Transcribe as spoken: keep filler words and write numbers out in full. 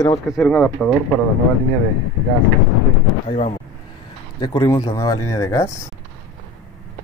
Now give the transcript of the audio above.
Tenemos que hacer un adaptador para la nueva línea de gas, así que ahí vamos. Ya corrimos la nueva línea de gas.